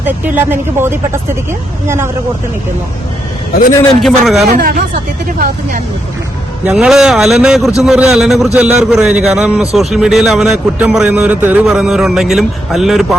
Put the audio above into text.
തെറ്റില്ലെന്ന് എനിക്ക് ബോധ്യപ്പെട്ട സ്ഥിതിക്ക് ഞാൻ അവരുടെ കൂടെ നിൽക്കുന്നു. അത് തന്നെയാണ് എനിക്കും പറഞ്ഞത്. കാരണം അതാണോ സത്യത്തിന്റെ ഭാഗത്ത് ഞാൻ നിൽക്കുന്നത്. ഞങ്ങള് അലനെ കുറിച്ചെന്ന് പറഞ്ഞാൽ അലനെ കുറിച്ച് എല്ലാവർക്കും അറിയാം. കാരണം സോഷ്യൽ മീഡിയയിൽ അവനെ കുറ്റം പറയുന്നവരും തെറി പറയുന്നവരുണ്ടെങ്കിലും അലനൊരു